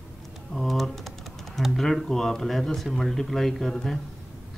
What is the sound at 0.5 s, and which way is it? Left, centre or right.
Typing, centre.